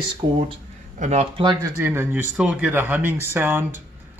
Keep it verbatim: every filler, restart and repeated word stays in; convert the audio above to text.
S cord, and I've plugged it in, and you still get a humming sound.